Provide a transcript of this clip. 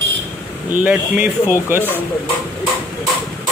Let me focus.